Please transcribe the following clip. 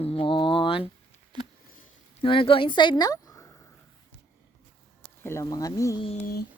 Come on. You wanna go inside now? Hello, mga mi.